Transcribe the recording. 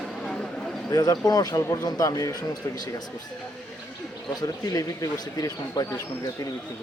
2015 সাল পর্যন্ত আমি এই সমস্ত কৃষিকাজ করছি। বছরে তিলে বিক্রি করছি 30 মণ 35 মণ করে তিল বিক্রি করছি।